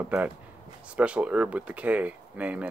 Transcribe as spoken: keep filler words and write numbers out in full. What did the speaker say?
That special herb with the K name in.